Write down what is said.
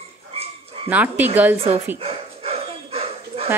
Naughty girl Sophie.